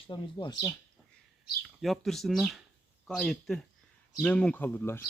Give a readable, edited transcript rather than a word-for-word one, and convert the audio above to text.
Arkadaşlarımız varsa yaptırsınlar. Gayet de memnun kalırlar.